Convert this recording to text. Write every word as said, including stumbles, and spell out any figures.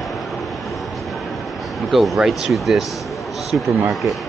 We go right to this supermarket.